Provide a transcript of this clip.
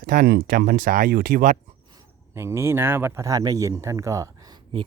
ท่านจำพรรษาอยู่ที่วัด แห่งนี้นะวัดพระธาตุแม่เย็นท่านก็มี